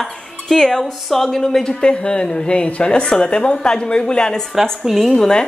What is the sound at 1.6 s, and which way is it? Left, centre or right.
Speech, left.